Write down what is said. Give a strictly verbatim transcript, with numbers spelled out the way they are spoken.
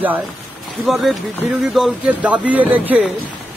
যায়, কিভাবে বিরোধী দলকে দাবিয়ে রেখে।